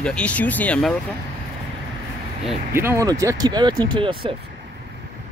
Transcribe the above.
Your issues in America. Yeah, you don't want to just keep everything to yourself.